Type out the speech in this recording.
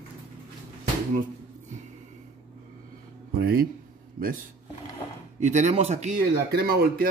Unos por ahí, ¿ves? Y tenemos aquí la crema volteada.